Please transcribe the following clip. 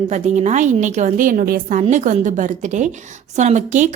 பார்த்தீங்கன்னா இன்றைக்கி வந்து என்னுடைய சன்னுக்கு வந்து பர்த்டே. ஸோ நம்ம கேக்.